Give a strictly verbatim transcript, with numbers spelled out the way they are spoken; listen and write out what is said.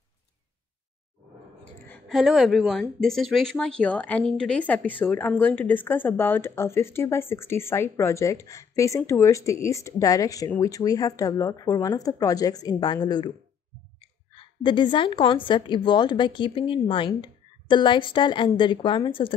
Hello everyone, this is Reshma here, and in today's episode I'm going to discuss about a fifty by sixty site project facing towards the east direction which we have developed for one of the projects in Bengaluru. The design concept evolved by keeping in mind the lifestyle and the requirements of the